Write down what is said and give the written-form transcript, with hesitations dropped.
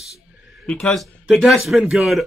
Because the deck's been good.